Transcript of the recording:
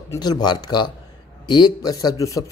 स्वतंत्र भारत का एक पैसा जो सबसे।